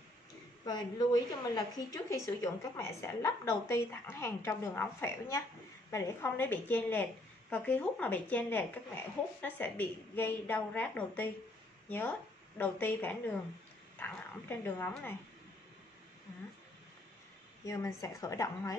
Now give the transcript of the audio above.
Và lưu ý cho mình là trước khi sử dụng các mẹ sẽ lắp đầu ti thẳng hàng trong đường ống phễu nha, và để không để bị chen lệch. Và khi hút mà bị chen lệch, các mẹ hút nó sẽ bị gây đau rát đầu ti. Nhớ đầu ti phải đường thẳng ẩm trên đường ống này. Đó. Giờ mình sẽ khởi động máy.